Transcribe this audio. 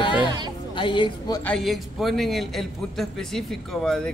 Ahí exponen el punto específico, va, de